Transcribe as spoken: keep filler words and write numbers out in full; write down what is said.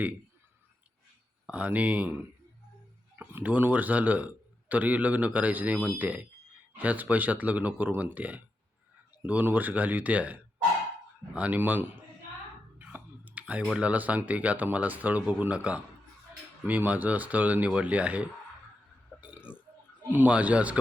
आणि दोन वर्ष झालं तरी लग्न करायचं नाही म्हणते आहे. ह्याच पैशात लग्न करू म्हणते आहे. दोन वर्ष घालवते आहे आणि मग आईवडिलाला सांगते की आता मला स्थळ बघू नका, मी माझं स्थळ निवडले आहे. माझ्याच.